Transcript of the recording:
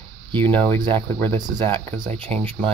You know exactly where this is at because I changed my